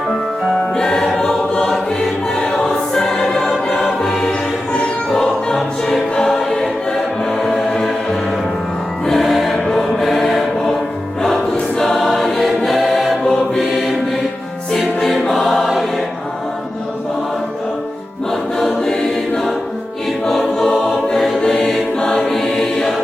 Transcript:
Небо блакитне оселя для вірних, Бог там чекає тебе. Небо, небо, правду знає, небо вірних, всіх приймає Анна, Марта, Магдалина і Павло, Пилип, Марія.